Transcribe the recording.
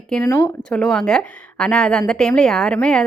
வைக்கணும்னு சொல்லுவாங்க. ஆனால் அது அந்த டைமில் யாருமே.